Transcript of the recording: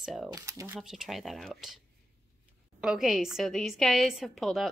So we'll have to try that out. Okay, so these guys have pulled out